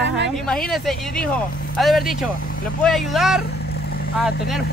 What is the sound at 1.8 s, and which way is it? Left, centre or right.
Speech, centre.